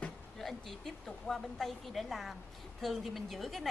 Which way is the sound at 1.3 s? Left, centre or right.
Centre.